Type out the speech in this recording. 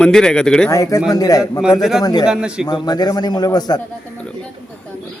मंदिर आहे का तिकडे? हा, एकच मंदिर आहे, मकरध्वजचं मंदिर आहे. मंदिरामध्ये मुलं बसतात.